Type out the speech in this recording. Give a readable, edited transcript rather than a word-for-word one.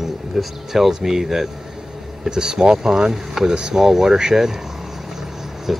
This tells me that it's a small pond with a small watershed. There's